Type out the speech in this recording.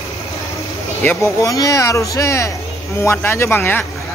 Ya pokoknya harusnya muat aja bang ya.